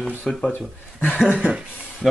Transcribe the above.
souhaite pas, tu vois.